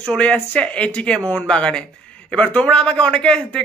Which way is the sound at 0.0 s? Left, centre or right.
Centre.